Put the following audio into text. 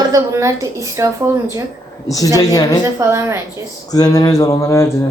Bu arada bunlar da israf olmayacak. İçecek yani. Kuzenlerimize falan vereceğiz. Kuzenlerimiz var, onlara vereceğiz.